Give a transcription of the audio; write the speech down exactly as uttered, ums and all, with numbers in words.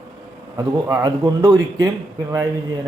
അത് അതുകൊണ്ട് ഒരിക്കലും പിണറായി വിജയനെ.